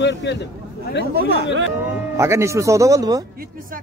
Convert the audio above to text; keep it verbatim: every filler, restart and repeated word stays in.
Aka, necha pul savdo bo'ldi bu?